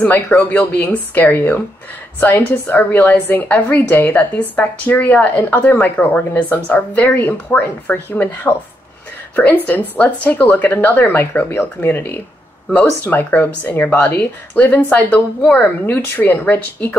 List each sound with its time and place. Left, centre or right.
0.0 s a woman's voice: left